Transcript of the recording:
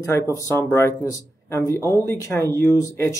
Type of sun brightness, and we only can use